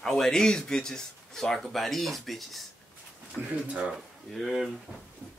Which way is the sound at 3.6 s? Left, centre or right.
Centre.